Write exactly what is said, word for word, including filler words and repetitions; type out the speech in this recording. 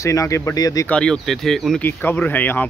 सेना के बड़े अधिकारी होते थे, उनकी कब्र है यहाँ।